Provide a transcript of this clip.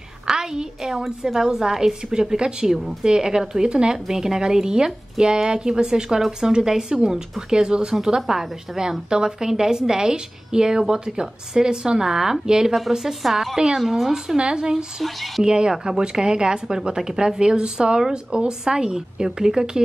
Aí é onde você vai usar esse tipo de aplicativo. É gratuito, né? Vem aqui na galeria e aí aqui você escolhe a opção de 10 segundos, porque as outras são todas pagas, tá vendo? Então vai ficar em 10 em 10 e aí eu boto aqui, ó, selecionar, e aí ele vai processar. Tem anúncio, né, gente? E aí, ó, acabou de carregar, você pode botar aqui pra ver os stories ou sair. Eu clico aqui.